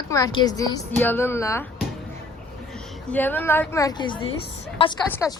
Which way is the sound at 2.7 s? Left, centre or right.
Centre.